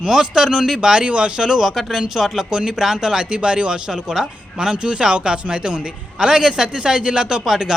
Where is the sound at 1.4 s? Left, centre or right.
Centre.